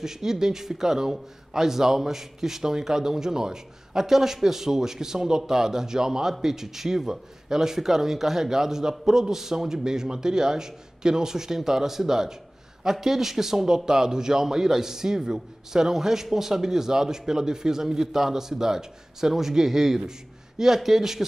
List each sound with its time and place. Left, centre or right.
0.0 s speech: centre